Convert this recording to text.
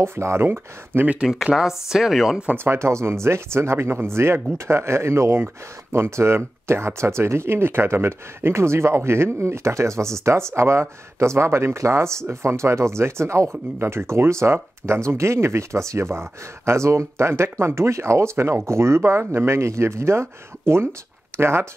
Aufladung, nämlich den Claas Xerion von 2016, habe ich noch in sehr guter Erinnerung und der hat tatsächlich Ähnlichkeit damit. Inklusive auch hier hinten, ich dachte erst, was ist das? Aber das war bei dem Claas von 2016 auch natürlich größer. Dann so ein Gegengewicht, was hier war. Also da entdeckt man durchaus, wenn auch gröber, eine Menge hier wieder. Und er hat